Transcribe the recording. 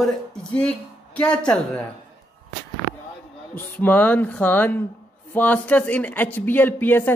और ये क्या चल रहा है? Usman Khan fastest in HBL PSL।